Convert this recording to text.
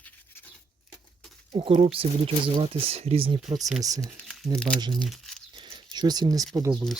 У коробці будуть розвиватись різні процеси небажані. Щось їм не сподобалось.